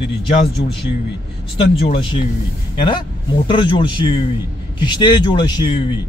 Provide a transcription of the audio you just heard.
دي، جاز جوړ شوی وي، ستن جوړه شوی وي، کنه موټر جوړ شوی وي، کشته جوړه شوی وي.